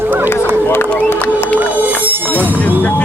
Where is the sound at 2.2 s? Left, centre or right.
Left.